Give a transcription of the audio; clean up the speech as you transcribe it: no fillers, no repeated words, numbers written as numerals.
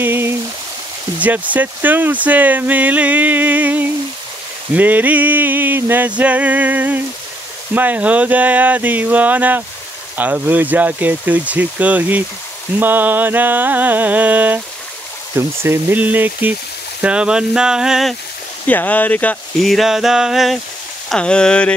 जब से तुमसे मिली मेरी नजर, मैं हो गया दीवाना, अब जाके तुझको ही माना। तुमसे मिलने की तमन्ना है, प्यार का इरादा है, और।